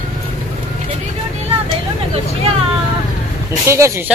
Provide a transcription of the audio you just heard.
Cái chỉ.